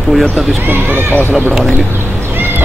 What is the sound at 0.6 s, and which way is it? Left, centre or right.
Speech, right.